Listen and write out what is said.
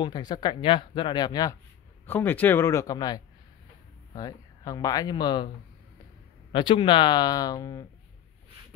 Thành sắc cạnh nhá, rất là đẹp nhá. Không thể chê vào đâu được cặp này. Đấy, hàng bãi nhưng mà nói chung là.